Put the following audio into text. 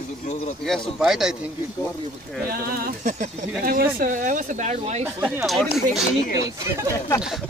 Yes, to bite, I think. Yeah. I was a bad wife. I didn't bake any cake.